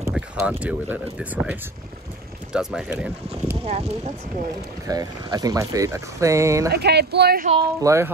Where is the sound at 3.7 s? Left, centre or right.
Right.